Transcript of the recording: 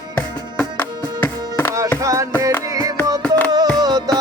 পাষাণেরই মতো।